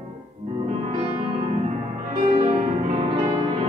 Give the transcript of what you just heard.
(no speech)